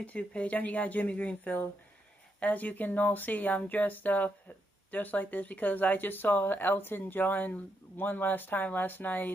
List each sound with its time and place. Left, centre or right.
0.0 s speech: left